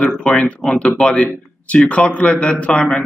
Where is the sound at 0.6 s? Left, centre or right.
Centre.